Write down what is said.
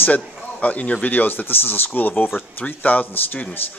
Said in your videos that this is a school of over 3,000 students.